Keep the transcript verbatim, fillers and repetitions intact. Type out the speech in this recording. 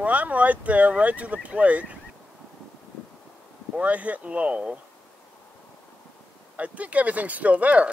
I'm right there, right to the plate, or I hit low. I think everything's still there.